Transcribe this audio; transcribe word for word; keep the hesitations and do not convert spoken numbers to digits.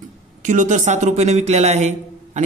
Kilo तर सात रुपयाने विकलेला आहे. आणि.